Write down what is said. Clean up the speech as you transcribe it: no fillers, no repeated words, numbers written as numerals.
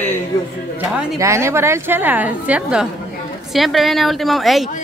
Ya vení por él, Chela, es cierto. Siempre viene a último. ¡Ey!